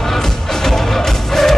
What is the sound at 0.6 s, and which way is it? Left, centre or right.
Music, centre.